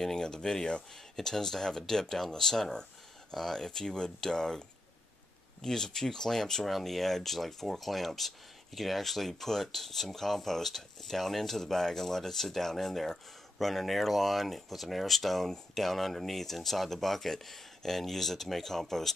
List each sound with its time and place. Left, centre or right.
0.0 s speech: centre